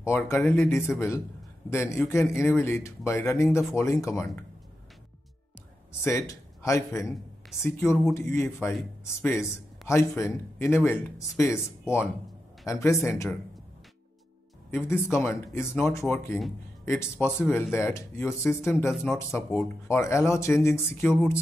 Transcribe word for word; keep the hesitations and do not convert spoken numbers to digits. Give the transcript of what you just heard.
Or currently disabled, then you can enable it by running the following command: set hyphen secure boot U E F I space hyphen enabled space on and press enter. If this command is not working, it's possible that your system does not support or allow changing secure boot.